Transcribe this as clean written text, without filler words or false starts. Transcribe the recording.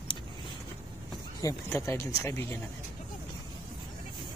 Yan, punta tayo dun sa kaibigan natin.